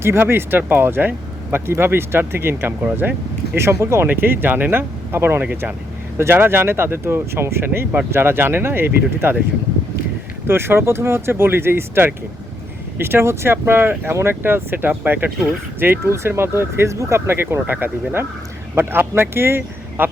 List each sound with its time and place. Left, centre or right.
0.0 s speech: right
10.4 s speech: right